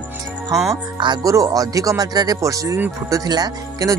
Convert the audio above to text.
ହଁ, ଆଗରୁ ଅଧିକ ମାତ୍ରାରେ ପୋର୍ସିଲିନ୍ ଫୁଟୁଥିଲା, କିନ୍ତୁ।